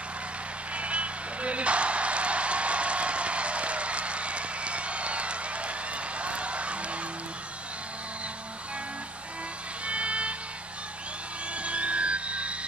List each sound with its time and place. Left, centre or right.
0.7 s music: right
9.8 s vehicle: right
11.5 s a sound: right